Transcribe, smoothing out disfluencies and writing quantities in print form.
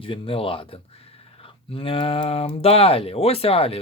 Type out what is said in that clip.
Він не ладен. Далі, ось Альгіс.